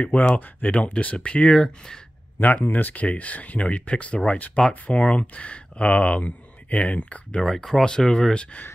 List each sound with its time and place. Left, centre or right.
0.0 s speech: left
2.3 s speech: left
7.4 s speech: centre